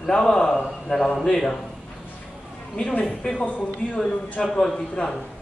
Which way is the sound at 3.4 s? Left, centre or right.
Left.